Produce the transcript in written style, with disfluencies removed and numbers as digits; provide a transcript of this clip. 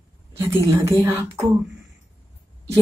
यदि लगे आपको।